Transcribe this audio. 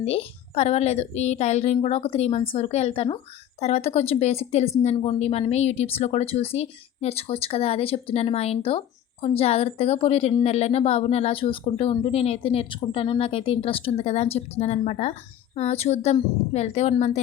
పర్వాలేదు, ఈ టైలరింగ్ కూడా ఒక 3 మంత్స్ వరకు వెళ్తాను. తర్వాత కొంచెం బేసిక్ తెలిసిందనుకోండి, మనమే యూట్యూబ్స్లో కూడా చూసి నేర్చుకోవచ్చు కదా. అదే చెప్తున్నాను మా ఆయనతో, కొంచెం జాగ్రత్తగా పోనీ 2 నెలలైనా బాబుని అలా చూసుకుంటూ ఉండు, నేనైతే నేర్చుకుంటాను, నాకైతే ఇంట్రెస్ట్ ఉంది కదా అని చెప్తున్నాను అనమాట. చూద్దాం, వెళ్తే 1 మంత్.